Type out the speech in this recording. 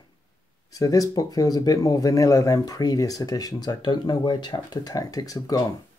So this book feels a bit more vanilla than previous editions. I don't know where chapter tactics have gone.